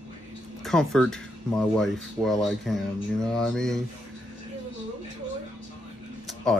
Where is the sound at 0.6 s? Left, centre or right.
Centre.